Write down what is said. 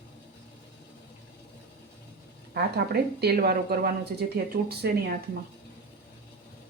હાથ આપણે તેલવાળો કરવાનો છે, જેથી આ ચૂંટશે નહીં હાથમાં.